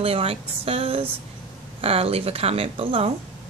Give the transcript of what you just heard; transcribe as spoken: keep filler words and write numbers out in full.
Really likes those, uh, leave a comment below.